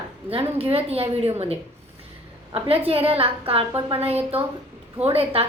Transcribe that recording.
जाणून घेऊयात या व्हिडिओमध्ये. आपल्या चेहऱ्याला काळपटपणा येतो, फोड येतात.